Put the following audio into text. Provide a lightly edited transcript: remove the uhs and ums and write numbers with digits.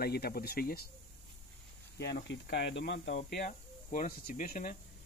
Απαλλαγείτε από τις σφίγγες για ενοχλητικά έντομα τα οποία μπορούν να σας τσιμπήσουν.